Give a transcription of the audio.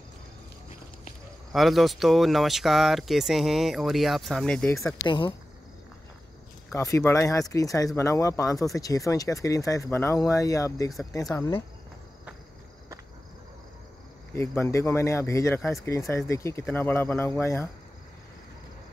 Hello दोस्तों, नमस्कार, कैसे हैं? और ये आप सामने देख सकते हैं काफ़ी बड़ा यहाँ स्क्रीन साइज़ बना हुआ, 500 से 600 इंच का स्क्रीन साइज़ बना हुआ है। ये आप देख सकते हैं सामने एक बंदे को मैंने यहाँ भेज रखा है। स्क्रीन साइज़ देखिए कितना बड़ा बना हुआ है यहाँ।